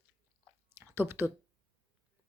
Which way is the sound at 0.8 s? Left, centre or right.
Right.